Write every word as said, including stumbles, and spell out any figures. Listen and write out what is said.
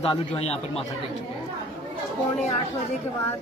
श्रद्धालु जो है यहाँ पर माथा टेक चुके हैं। पौने आठ बजे के बाद।